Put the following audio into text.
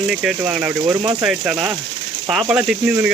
கேட்டு வாங்கினேன். அப்படி ஒரு மாதம் ஆயிடுச்சானா பாப்பாலாம் திட்டினு.